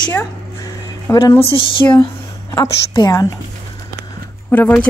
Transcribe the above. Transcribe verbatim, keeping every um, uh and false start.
Hier. Aber dann muss ich hier absperren. Oder wollt ihr